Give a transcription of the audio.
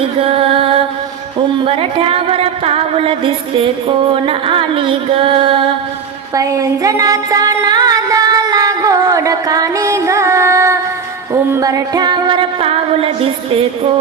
ग, उंबरठ्यावर पाऊल दिसते कोण आली ग. पैंजणाचा नादाला गोड कानी ग, उंबरठ्यावर पाऊल दिसते.